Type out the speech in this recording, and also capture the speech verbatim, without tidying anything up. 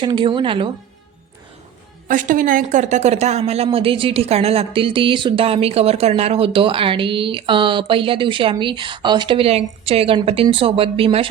घेऊन आलो. अष्टविनायक करता करता आम्हाला मध्ये जी ठिकाणं लागतील ती सुद्धा आम्ही कवर करणार होतो. आणि पहिल्या दिवशी आम्ही अष्टविनायकचे गणपतींसोबत भीमा.